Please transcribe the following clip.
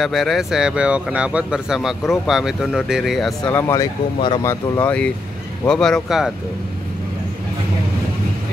Beres, saya Bewok Knalpot bersama kru pamit undur diri. Assalamualaikum warahmatullahi wabarakatuh.